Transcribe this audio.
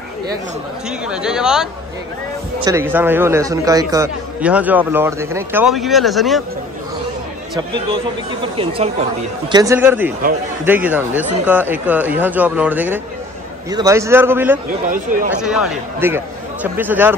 एक नंबर। ठीक है भैया, जय जवान। चलिए किसान भाइयों, लहसुन का एक यहाँ जो आप लॉट देख रहे हैं, क्या भाव की भैया लहसुन ये? 26,200 बिकी पर कैंसिल कर दी। कैंसिल कर दी? हाँ। देखिए किसान, लहसुन का एक यहाँ जो आप लॉट देख रहे हैं, ये तो 22,000 को बिल है। ये 2200। अच्छा, यहाँ देखिए 26,000।